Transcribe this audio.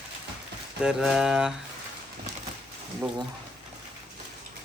तर बघू.